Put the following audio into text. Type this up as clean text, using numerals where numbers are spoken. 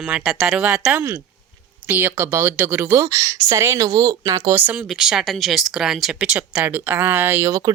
తరువాత ఈ యొక్క బౌద్ధ గురువు, సరే నువ్వు నా కోసం భిక్షాటం చేసుకురా అని చెప్పి చెప్తాడు. ఆ యువకుడు.